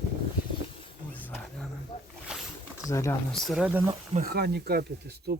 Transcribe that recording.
Заглянемо всередину. Механіка, п'ятиступ.